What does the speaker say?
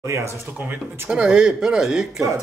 Aliás, eu estou convencido. Desculpa. Peraí, cara.